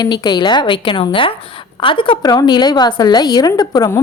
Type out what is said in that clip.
எண்ணிக்கையில் வைக்கணுங்க. அதுக்கப்புறம் நிலைவாசல்ல இரண்டு புறமும்.